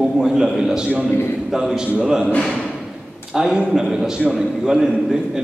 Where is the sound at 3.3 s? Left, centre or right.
Centre.